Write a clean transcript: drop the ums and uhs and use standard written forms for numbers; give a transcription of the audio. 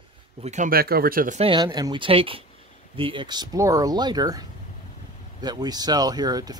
If we come back over to the fan and we take the Explorer lighter that we sell here at